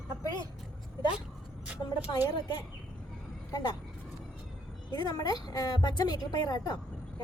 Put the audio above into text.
അപ്പോഴേ ഇതാ നമ്മുടെ പയറൊക്കെ കണ്ട, ഇത് നമ്മുടെ പച്ച മീറ്റർ പയറാട്ടോ.